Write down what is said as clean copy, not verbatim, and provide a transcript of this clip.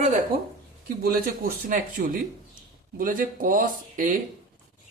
দেখো কি বলেছে কোশ্চেন। অ্যাকচুয়ালি বলেছে কস এ।